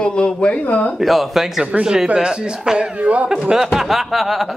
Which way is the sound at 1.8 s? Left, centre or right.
Centre.